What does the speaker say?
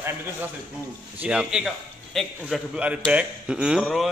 M itu 100.000. Siap. Ini X udah double airbag. Terus.